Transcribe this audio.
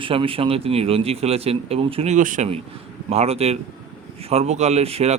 গোস্বামীর সঙ্গে তিনি রঞ্জি খেলেছেন এবং চুনি গোস্বামী ভারতের সর্বকালের সেরা।